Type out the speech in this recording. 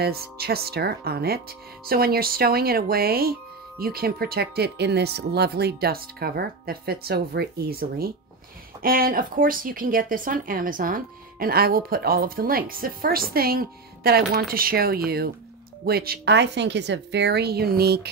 Chester on it. So when you're stowing it away, you can protect it in this lovely dust cover that fits over it easily. And of course, you can get this on Amazon, and I will put all of the links. The first thing that I want to show you, which I think is a very unique